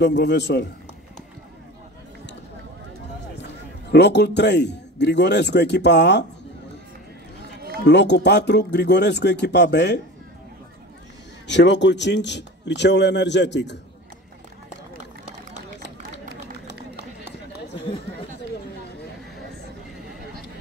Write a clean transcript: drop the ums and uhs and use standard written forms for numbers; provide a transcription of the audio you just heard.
Domn profesor. Locul 3, Grigorescu, echipa A. Locul 4, Grigorescu, echipa B. Și locul 5, Liceul Energetic.